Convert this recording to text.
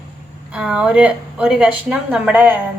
ഒരു കഷ്ണം നമ്മുടെ